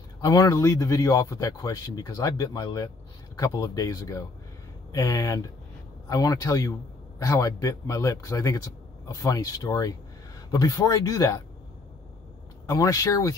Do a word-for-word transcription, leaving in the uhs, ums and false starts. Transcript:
I wanted to lead the video off with that question because I bit my lip a couple of days ago, and I want to tell you how I bit my lip because I think it's a, a funny story. But before I do that, I want to share with